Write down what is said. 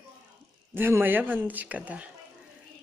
Да, моя ванночка, да.